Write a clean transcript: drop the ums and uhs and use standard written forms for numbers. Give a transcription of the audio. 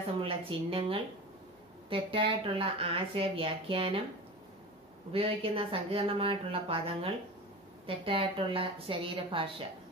വ്യത്യാസമുള്ള ചിഹ്നങ്ങൾ, തെറ്റായിട്ടുള്ള ആശയവ്യാഖ്യാനം, ഉപയോഗിക്കുന്ന സങ്കീർണമായിട്ടുള്ള പദങ്ങൾ, തെറ്റായിട്ടുള്ള ശരീരഭാഷ.